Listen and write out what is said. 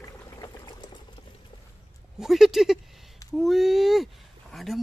Wih, ada.